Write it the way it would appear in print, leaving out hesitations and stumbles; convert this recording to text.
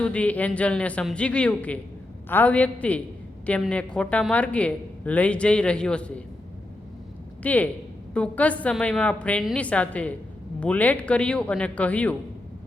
સુધી એન્જલને સમજી ગયું કે આ વ્યક્તિ તેમને ખોટા માર્ગે લઈ જઈ રહ્યો છે. તે ટૂંક જ સમયમાં ફ્રેન્ડની સાથે બુલેટ કર્યું અને કહ્યું.